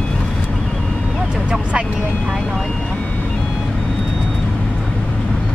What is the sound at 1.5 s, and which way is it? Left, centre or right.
Vehicle, right.